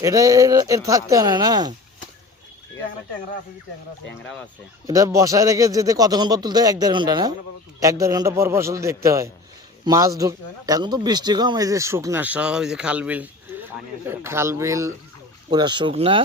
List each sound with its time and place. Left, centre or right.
0.0 s speech: centre
4.9 s speech: centre